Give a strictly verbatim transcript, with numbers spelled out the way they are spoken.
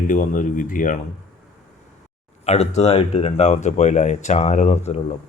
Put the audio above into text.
വന്നൊരു വിധിയാണ്. അടുത്തതായിട്ട് രണ്ടാമത്തെ പൈലായ ചാരനിറത്തിലുള്ള.